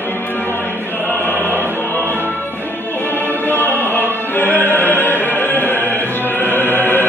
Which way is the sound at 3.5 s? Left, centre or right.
Left.